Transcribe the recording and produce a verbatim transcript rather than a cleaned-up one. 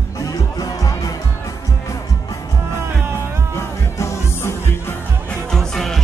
I od tada. Da li je to sudbina, to.